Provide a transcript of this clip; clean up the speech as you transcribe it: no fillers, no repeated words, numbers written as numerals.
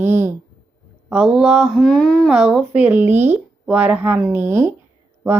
அல்லாஹும்ம அக்ஃபிர்லி வர்ஹம்னி.